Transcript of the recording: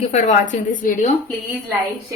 You for watching this video. Please like.